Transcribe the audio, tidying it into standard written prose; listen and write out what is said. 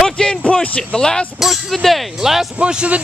Hook in, push it. The last push of the day. Last push of the